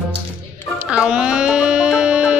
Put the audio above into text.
Ông.